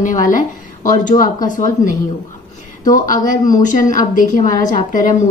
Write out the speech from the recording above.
वाला है और जो आपका सॉल्व नहीं होगा। तो अगर मोशन, अब देखिए हमारा चैप्टर है।